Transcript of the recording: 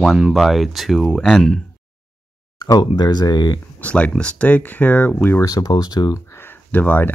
1 by 2n. Oh, there's a slight mistake here. We were supposed to divide.